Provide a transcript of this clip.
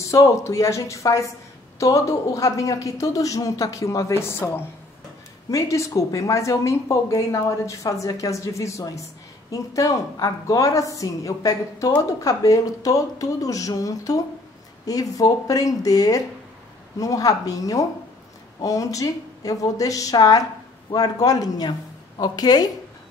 Solto e a gente faz todo o rabinho aqui, tudo junto aqui uma vez só. Me desculpem, mas eu me empolguei na hora de fazer aqui as divisões. Então, agora sim, eu pego todo o cabelo, tudo junto e vou prender num rabinho onde eu vou deixar o argolinha, ok?